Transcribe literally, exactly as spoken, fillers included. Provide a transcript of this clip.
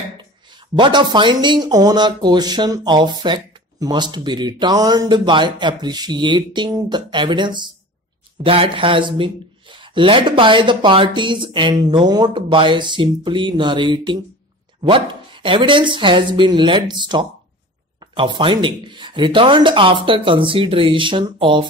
But a finding on a question of fact must be returned by appreciating the evidence that has been led by the parties and not by simply narrating what evidence has been led. Stop. A finding returned after consideration of